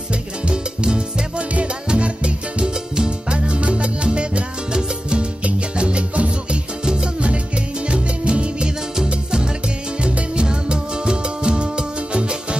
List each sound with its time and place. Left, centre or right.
0.1 s salsa music: right
1.7 s music: right
2.6 s music: right
3.1 s salsa music: right
4.8 s music: right
6.8 s salsa music: right
7.2 s music: right
9.1 s salsa music: right
9.9 s music: right